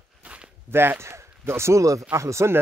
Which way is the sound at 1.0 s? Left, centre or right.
Right.